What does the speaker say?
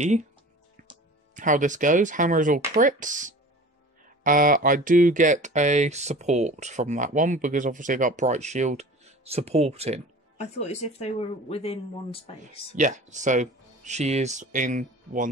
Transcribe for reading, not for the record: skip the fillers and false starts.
How this goes. Hammer is all crits. I do get a support from that one because obviously I got Brightshield supporting. I thought as if they were within one space. Yeah, so she is in one